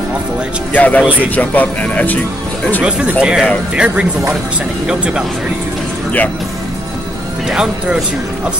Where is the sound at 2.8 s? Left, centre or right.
Centre.